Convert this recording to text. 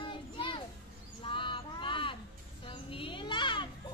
7, 8, 9.